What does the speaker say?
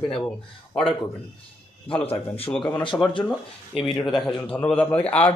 এবং অর্ডার করবেন। ভালো থাকবেন, শুভকামনা সবার জন্য। এই ভিডিওটা দেখার জন্য ধন্যবাদ আপনাদেরকে। আর।